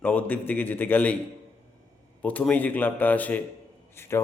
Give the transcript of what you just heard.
নবদ্বীপ থেকে যেতে গেলেই প্রথমেই যে ক্লাবটা আসে সেটা।